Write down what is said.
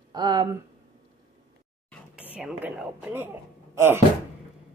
Okay, I'm gonna open it. Ugh.